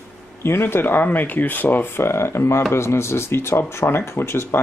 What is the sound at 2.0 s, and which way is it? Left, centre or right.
Speech, left.